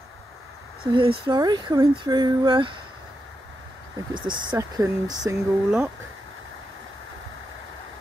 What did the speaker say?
So here's Florrie coming through, I think it's the second single lock.